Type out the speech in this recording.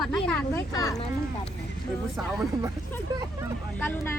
อดหน้ากากด้วยค่ะ เป็นผู้สาวมันมา กรุณา